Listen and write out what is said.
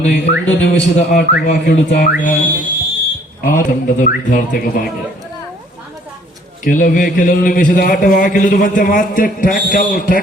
2 ನಿಮಿಷದ ಆಟ ಬಾಕಿ ಉಳಿತಾ ಇದೆ ಆ ತಂಡದ ವಿದ್ಯಾರ್ಥಿಗಳ ಭಾಗ್ಯ. ಕೆಲವೇ ಕೆಲವು ನಿಮಿಷದ ಆಟ ಬಾಕಿ ಉಳಿದುವಂತೆ ಮತ್ತೆ ಟ್ಯಾಕಲ್.